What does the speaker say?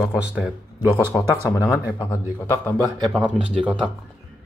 Cos 2 cos kotak sama dengan E pangkat J kotak tambah E pangkat minus J kotak.